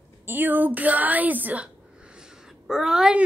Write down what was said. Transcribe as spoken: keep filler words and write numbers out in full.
You guys, run!